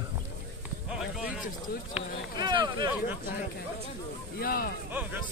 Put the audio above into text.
Ja pričam s Turcima, rekao, sad to ćemo. Ja.